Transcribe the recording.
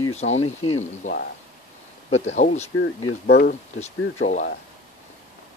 Use only human life, but the Holy Spirit gives birth to spiritual life.